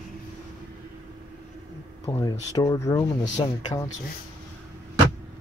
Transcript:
Plenty of storage room in the center console.